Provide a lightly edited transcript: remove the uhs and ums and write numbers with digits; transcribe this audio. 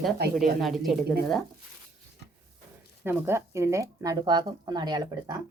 ഇവിടെ ഒന്ന് അടിച്ചെടുക്കുന്നത്. നമുക്ക് ഇതിന്റെ നടുഭാഗം ഒന്ന് അടയാളപ്പെടുത്താം.